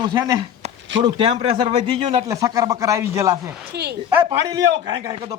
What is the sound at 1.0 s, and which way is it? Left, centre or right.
Speech, centre.